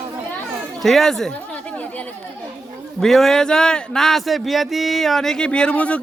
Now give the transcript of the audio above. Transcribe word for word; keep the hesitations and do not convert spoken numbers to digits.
ঠিক আছে, বিয়ে হয়ে যায় না আছে বিয়াতি অনেকে বিয়ের উপযুক্ত।